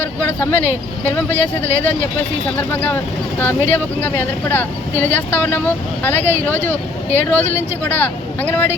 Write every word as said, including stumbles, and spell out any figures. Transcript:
వరకు కూడా సమ్మెని నిర్మింపజేసేది లేదు అని చెప్పేసి ఈ సందర్భంగా ఆ, మీడియా ముఖంగా మీ అందరికి కూడా తెలియజేస్తా ఉన్నాము. అలాగే ఈరోజు ఏడు రోజుల నుంచి కూడా అంగన్వాడీ.